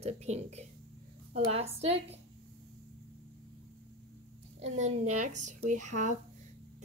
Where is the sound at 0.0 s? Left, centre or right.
Right.